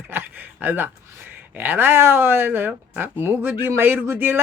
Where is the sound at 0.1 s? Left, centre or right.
Right.